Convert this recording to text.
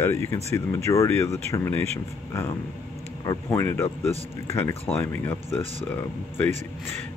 At it, you can see the majority of the termination are pointed up this, kind of climbing up this facies.